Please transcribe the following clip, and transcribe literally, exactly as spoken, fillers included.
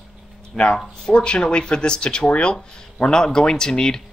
Now, fortunately for this tutorial, we're not going to need